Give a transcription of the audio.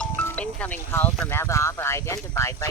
Incoming call from Abba Appa identified by.